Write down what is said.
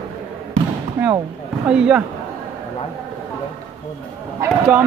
ម៉ែវអីយ៉ាចំ។